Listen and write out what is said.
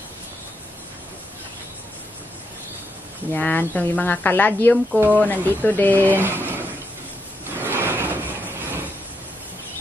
Yan, ito yung mga caladium ko, nandito din.